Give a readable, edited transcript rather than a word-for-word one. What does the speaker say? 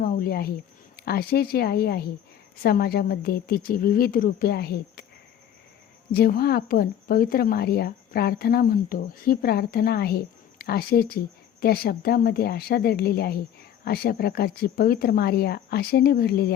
माऊली आहे, आशेची आई आहे. समाजामध्ये तिची विविध रूपे आहेत. जेव्हा आपण पवित्र मारिया प्रार्थना म्हणतो, ही प्रार्थना आहे आशेची. त्या शब्दामध्ये आशा दडलेली आहे. अशा प्रकारची पवित्र मारिया आशेने भरलेली.